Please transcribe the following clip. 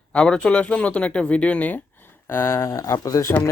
আবারও চলে আসলাম নতুন একটা ভিডিও নিয়ে আপনাদের সামনে।